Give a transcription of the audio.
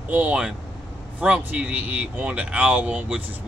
on from TDE on the album, which is